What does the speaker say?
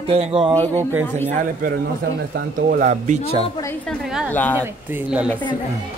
Tengo algo que enseñarles, pero no sé dónde están todas las bichas. No, por ahí están regadas. La tila, la tila.